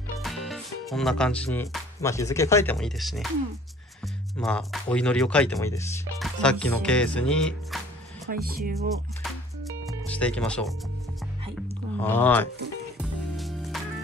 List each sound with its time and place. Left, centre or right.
0.2 s speech: centre
4.4 s speech: centre
8.3 s speech: right
10.0 s speech: centre
11.5 s a sound: centre
12.9 s music: centre